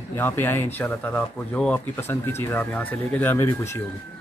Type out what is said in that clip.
यहाँ पे आएँ, इंशाअल्लाह ताला आपको जो आपकी पसंद की चीज़ है आप यहाँ से लेके जाए, हमें भी खुशी होगी।